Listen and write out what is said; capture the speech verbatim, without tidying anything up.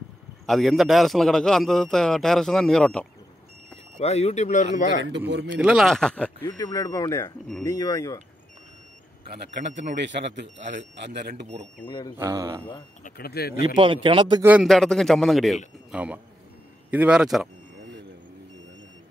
அது எந்த டைரக்ஷனில் கிடக்கோ அந்த டைரக்ஷன் தான் நீரோட்டம். வா யூடியூப்ல இருந்து வா. ரெண்டு போருமே இல்லை இல்லை யூடியூப்ல எடுப்பா உன்னையா. நீங்க வா, இங்க வா. அந்த கிணத்தினுடைய சரத்து அது அந்த ரெண்டு போரும். உங்களை எடுக்க அந்த கிணத்துல இப்போ அந்த கிணத்துக்கும் இந்த இடத்துக்கும் சம்மந்தம் கிடையாது. ஆமாம், இது வேற சரம்.